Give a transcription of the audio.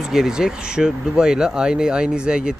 Gelecek. Şu dubayla aynayı aynı hizaya getir.